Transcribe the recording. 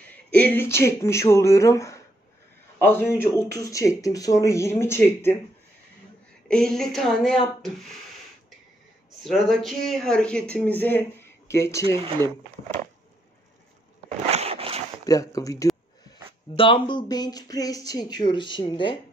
50 çekmiş oluyorum. Az önce 30 çektim. Sonra 20 çektim. 50 tane yaptım. Sıradaki hareketimize geçelim. Bir dakika, video. Dumbbell bench press çekiyoruz şimdi.